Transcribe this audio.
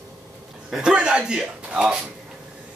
Great idea! Awesome.